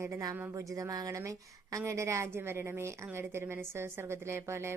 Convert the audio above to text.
അങ്ങയുടെ നാമം പൂജിതമാകണമേ. അങ്ങയുടെ രാജ്യം വരണമേ. അങ്ങയുടെ തിരുമനസ് സ്വർഗത്തിലെ പോലെ.